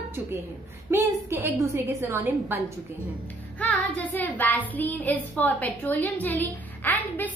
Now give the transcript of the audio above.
चुके हैं, मींस के एक दूसरे के सिनोनिम बन चुके हैं। हाँ, जैसे Vaseline is for petroleum jelly and.